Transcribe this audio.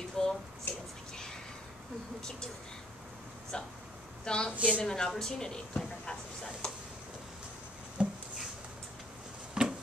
People, Satan's like, yeah, keep doing that. So don't give him an opportunity, like our passage said.